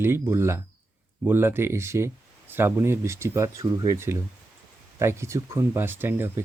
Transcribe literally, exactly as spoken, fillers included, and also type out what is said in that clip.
বোল্লা। বোল্লাতে এসে শ্রাবণের বৃষ্টিপাত শুরু হয়েছিল, তাই কিছুক্ষণ বাস স্ট্যান্ডে অপেক্ষা।